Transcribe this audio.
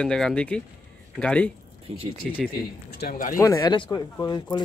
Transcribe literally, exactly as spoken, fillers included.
इंदिरा गांधी की गाड़ी खींची थी। खींची थी। उस टाइम गाड़ी कौन है L S college?